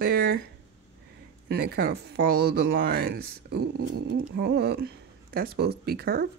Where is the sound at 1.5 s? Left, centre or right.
Right.